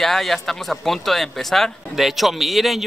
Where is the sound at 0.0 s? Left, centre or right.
Centre.